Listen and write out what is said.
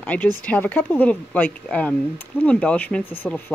I just have a couple little embellishments, this little